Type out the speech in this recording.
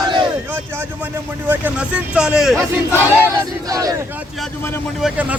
సిగాచి యాజమాన్యం మొండి వైఖరి నశించాలి. సిగాచి యాజమాన్యం మొండి వైఖరి.